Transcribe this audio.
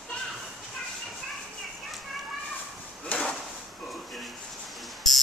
Oh, okay.